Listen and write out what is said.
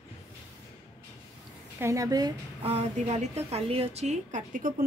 କାହିଁକିନା ଏବେ ଦିୱାଲି ତ କାଲି ଅଛି, କାର୍ତ୍ତିକ।